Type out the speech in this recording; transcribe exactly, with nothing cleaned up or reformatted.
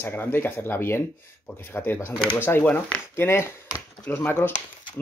Grande, hay que hacerla bien, porque fíjate, es bastante gruesa. Y bueno, tiene los macros.